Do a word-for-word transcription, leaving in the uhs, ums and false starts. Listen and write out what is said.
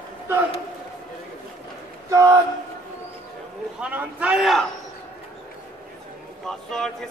Burhan Antalya. Mukassu.